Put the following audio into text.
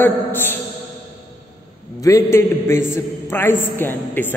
Product weighted base price can decide.